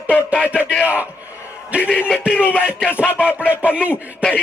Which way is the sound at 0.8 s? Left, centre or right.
Right.